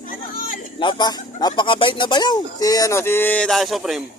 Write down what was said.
Napakabait na bayaw. Si Daddy Supreme.